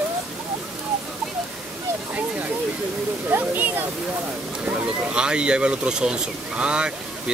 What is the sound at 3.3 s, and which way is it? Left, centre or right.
Speech, right.